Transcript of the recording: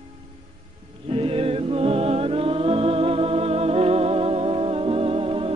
Llegará.